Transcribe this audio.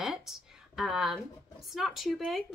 It's not too big.